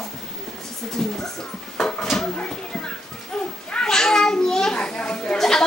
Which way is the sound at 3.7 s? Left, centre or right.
Centre.